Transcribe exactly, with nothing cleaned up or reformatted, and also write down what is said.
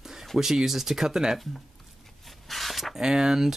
which he uses to cut the net. And